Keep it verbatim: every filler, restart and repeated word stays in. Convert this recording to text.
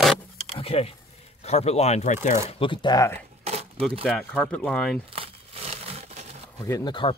Okay, carpet lined right there. Look at that. Look at that, carpet lined. We're getting the carpet.